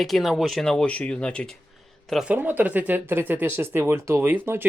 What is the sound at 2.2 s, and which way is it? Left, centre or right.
Speech, right.